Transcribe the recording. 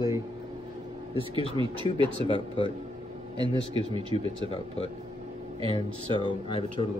This gives me 2 bits of output, and this gives me 2 bits of output. And so I have a total